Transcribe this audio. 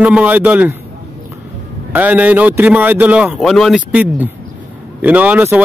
Mga idol. Ayan, 903 mga idol, oh. 11 speed. Yun ang ano sa.